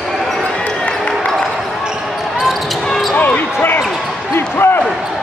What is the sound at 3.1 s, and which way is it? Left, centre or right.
Basketball bounce, left.